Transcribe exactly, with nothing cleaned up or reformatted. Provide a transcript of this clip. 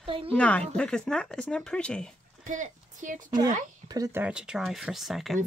Now, look, isn't that isn't that pretty? Put it here to dry. Yeah, put it there to dry for a second.